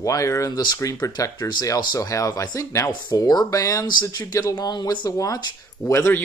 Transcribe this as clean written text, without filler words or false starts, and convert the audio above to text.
Wire and the screen protectors. They also have, I think now, 4 bands that you get along with the watch, whether you